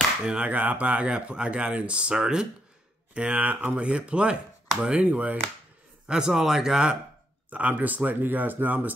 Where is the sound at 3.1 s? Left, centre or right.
Right.